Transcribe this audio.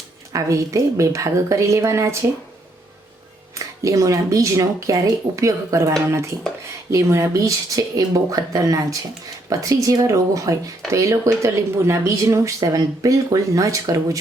આવી રીતે બે ભાગ કરી લેવાના છે. લીંબુના બીજનો ક્યારેય ઉપયોગ કરવાનો નથી. લીંબુના બીજ છે એ બહુ ખતરનાક છે. પથરી જેવા રોગ હોય તો એ લોકોએ તો લીંબુના બીજનું સેવન બિલકુલ ન જ કરવું.